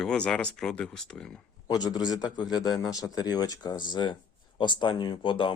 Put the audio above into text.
Його зараз продегустуємо. Отже, друзі, так виглядає наша тарілочка з останніми плодами.